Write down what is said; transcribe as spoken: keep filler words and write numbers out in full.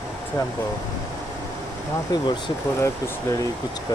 Temple. यहाँ पे worship हो रहा है, कुछ लेडी कुछ कर।